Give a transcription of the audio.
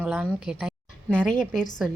கேட்டால் நிறைய பேர் சொல்லி.